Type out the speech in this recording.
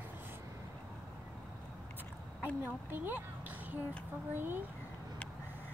I'm opening it carefully.